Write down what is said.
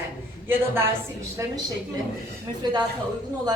Ya da dersi işleme şekli müfredata uygun olarak.